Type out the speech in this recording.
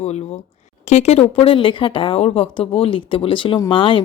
বলবো। কেকের ওপরের লেখাটা ওর বক্তব্য লিখতে বলেছিল মা।